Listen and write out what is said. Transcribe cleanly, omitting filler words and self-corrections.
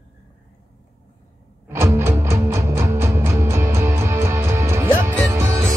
You can believe.